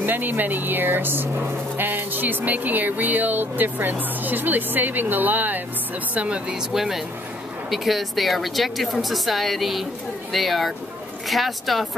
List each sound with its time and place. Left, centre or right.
0.0 s speech: right
6.1 s speech: right
6.7 s a woman's voice: centre